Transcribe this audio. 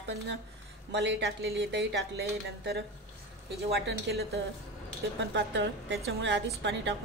आपण मलाई टाकलेली, दही टाकले, नंतर हे जे वाटण केलं तर ते पण पातळ, त्याच्यामुळे आधीच पाणी टाकून.